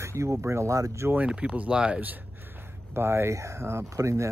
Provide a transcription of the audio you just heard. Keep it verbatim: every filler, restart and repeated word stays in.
You will bring a lot of joy into people's lives by uh, putting them.